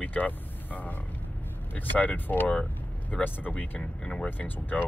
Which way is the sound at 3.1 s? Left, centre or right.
Centre.